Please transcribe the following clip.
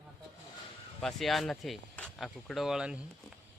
પાછી આ નથી, આ કુકડોવાળાની.